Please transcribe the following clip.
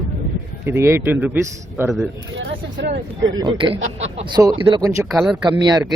இது 18 ருபீஸ் வருது. Okay, so இதில் கொஞ்சம் கலர் கம்மியாக இருக்குது.